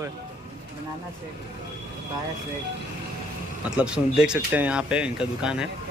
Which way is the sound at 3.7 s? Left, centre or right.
Centre.